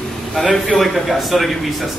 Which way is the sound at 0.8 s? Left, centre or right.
Centre.